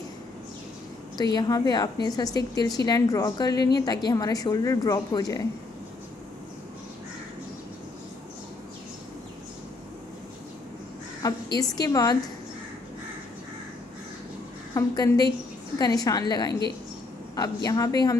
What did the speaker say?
तो यहाँ पे आपने इस तरह से एक तिरछी लाइन ड्रॉ कर लेनी है ताकि हमारा शोल्डर ड्रॉप हो जाए। अब इसके बाद हम कंधे का निशान लगाएंगे। अब यहाँ पे हम।